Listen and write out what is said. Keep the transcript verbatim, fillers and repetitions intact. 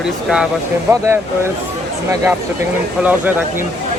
Bliska właśnie wodę, to jest w mega przepięknym kolorze, takim.